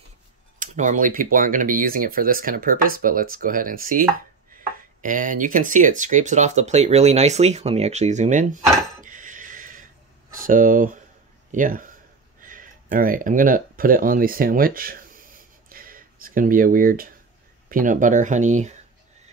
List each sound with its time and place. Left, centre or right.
0.6 s speech: right
5.0 s speech: right
9.0 s dishes: right
10.4 s speech: right
15.7 s a sound: right
17.6 s speech: right